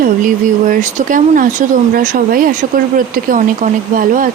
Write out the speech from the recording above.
Lovely viewers, তো কেমন আছো তোমরা সবাই? আশা করি প্রত্যেকে অনেক অনেক ভালো আছো।